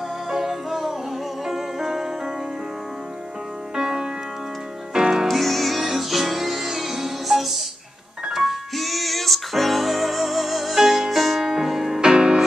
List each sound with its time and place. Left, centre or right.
0.3 s music: centre
3.7 s music: centre
5.3 s music: centre
12.0 s music: centre